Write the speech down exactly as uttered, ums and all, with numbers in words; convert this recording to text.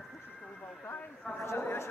Слушай, что уболтаете.